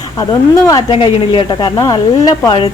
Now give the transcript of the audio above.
അതൊന്നും മാറ്റാൻ കഴിയണില്ല കേട്ടോ. കാരണം നല്ല പഴുത്ത